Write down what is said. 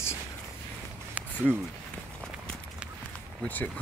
Food, which it